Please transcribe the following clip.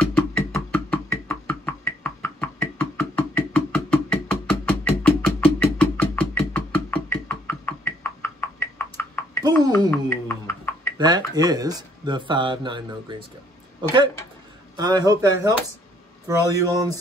Boom! That is the 5/9 note green scale. Okay, I hope that helps. For all you on